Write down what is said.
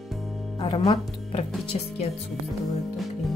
Аромат практически отсутствует у крема.